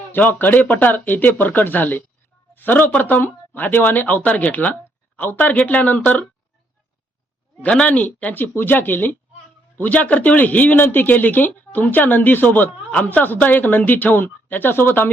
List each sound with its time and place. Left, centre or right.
0.1 s speech: left
7.6 s speech: left